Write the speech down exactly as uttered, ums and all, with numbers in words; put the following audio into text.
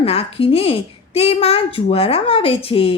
નાખીને તેમાં જુવારા વાવે છે.